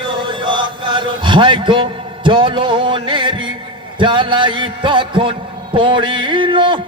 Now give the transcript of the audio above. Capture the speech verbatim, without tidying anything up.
High গো, জলনেরি জ্বালাই তখন পড়িল।